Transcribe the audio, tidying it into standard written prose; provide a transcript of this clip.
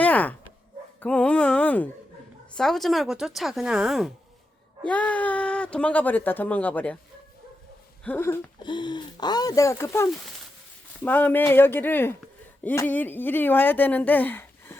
야, 그러면 오면 싸우지 말고 쫓아 그냥. 야, 도망가 버렸다. 도망가 버려. 아, 내가 급한 마음에 여기를 이리 와야 되는데.